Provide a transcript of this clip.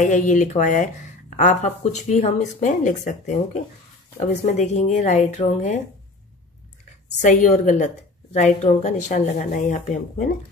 या ये लिखवाया है, आप कुछ भी हम इसमें लिख सकते हैं। ओके, अब इसमें देखेंगे राइट रॉन्ग है, सही और गलत, राइट रॉन्ग का निशान लगाना है यहाँ पे हमको, है ना।